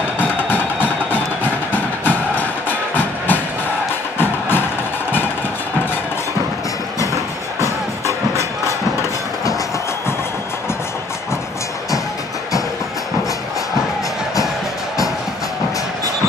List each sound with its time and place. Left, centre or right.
0.2 s music: left